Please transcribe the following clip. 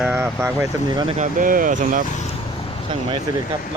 ฝากไว้ส่ำนี้ก่อนนะครับเด้อ สำหรับช่างไหมเซอร์วิสครับ